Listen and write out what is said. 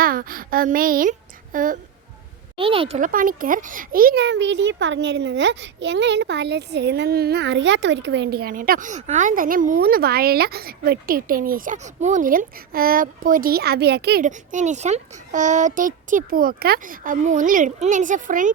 മെയിനായിട്ടുള്ള പണിക്കർ. ഈ ഞാൻ വീഡിയോ പറഞ്ഞു തരുന്നത് എങ്ങനെയാണ് പാലുകാച്ച് ചെയ്യുന്നതെന്ന് അറിയാത്തവർക്ക് വേണ്ടിയാണ് കേട്ടോ. ആദ്യം തന്നെ 3 വാഴയില വെട്ടിയിട്ടതിന് ശേഷം മൂന്നിലും പൊരി അവിലൊക്കെ ഇടും. അതിന് ശേഷം തെറ്റിപ്പൂവൊക്കെ മൂന്നിലിടും. അതിന് ശേഷം ഫ്രണ്ട്.